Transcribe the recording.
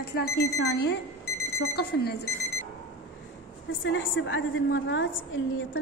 30 ثانية توقف النزف. هسه نحسب عدد المرات اللي.